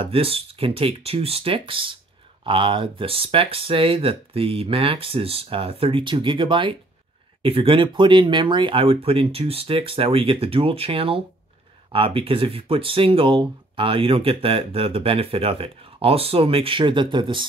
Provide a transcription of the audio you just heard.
This can take two sticks. The specs say that the max is 32 gigabyte. If you're going to put in memory, I would put in two sticks. That way you get the dual channel, because if you put single, you don't get the benefit of it. Also, make sure that they're the